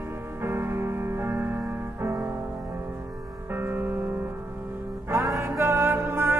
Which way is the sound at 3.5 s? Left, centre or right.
Right.